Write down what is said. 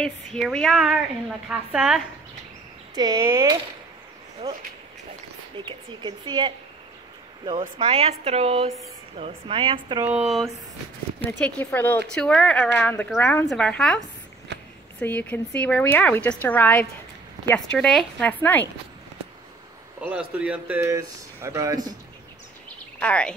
Here we are in La Casa de, oh, if I can make it so you can see it, Los Maestros, Los Maestros. I'm going to take you for a little tour around the grounds of our house so you can see where we are. We just arrived yesterday, last night. Hola, estudiantes. Hi, Bryce. All right.